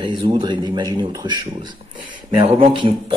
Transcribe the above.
Résoudre et d'imaginer autre chose. Mais un roman qui nous